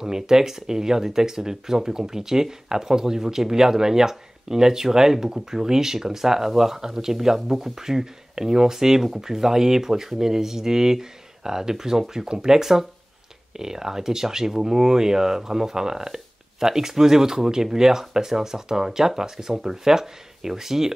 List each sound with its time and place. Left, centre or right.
0.0 s speech: centre